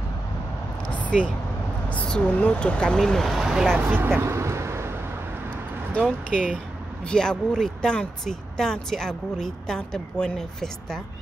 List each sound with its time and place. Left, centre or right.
1.0 s a sound: centre
1.9 s speech: centre
3.7 s vehicle: right
5.9 s speech: centre